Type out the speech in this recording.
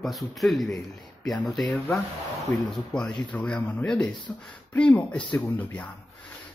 Su tre livelli: piano terra, quello sul quale ci troviamo noi adesso, primo e secondo piano.